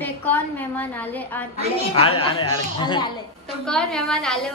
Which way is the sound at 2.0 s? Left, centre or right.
Left.